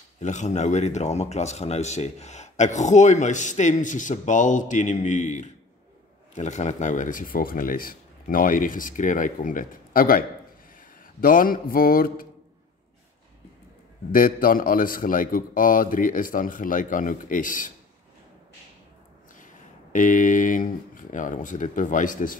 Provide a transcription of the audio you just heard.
Julle gaan nou oor die drama klas gaan nou sê, ek gooi my stem soos 'n bal teen die muur. Julle gaan dit nou hoor, dis die volgende les. Na hierdie geskreeuery kom dit. OK. Dan word dit dan alles gelyk. Hoek A3 is dan gelyk aan hoek S. En ja, ons het dit bewys, dis.